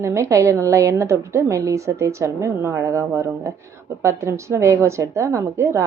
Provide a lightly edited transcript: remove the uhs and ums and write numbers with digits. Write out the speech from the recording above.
இன்னுமே கையில் நல்லா எண்ணெய் தொட்டுட்டு மெல்லிசாக தேய்ச்சாலுமே இன்னும் அழகாக வருங்க. ஒரு 10 நிமிஷத்தில் வேக வச்சு எடுத்தால் நமக்கு.